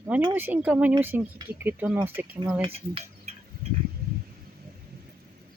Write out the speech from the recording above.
Манюсінька, манюсінькі, ті квітоносики малесенькі.